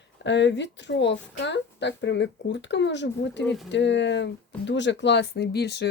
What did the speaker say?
Вітровка, так, прям як куртка може бути, дуже класний, більший.